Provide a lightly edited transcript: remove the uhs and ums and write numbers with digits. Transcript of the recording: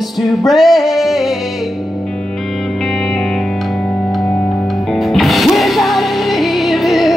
To break. Wish I didn't leave.